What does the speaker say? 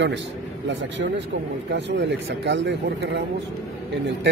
Las acciones como el caso del exalcalde Jorge Ramos en el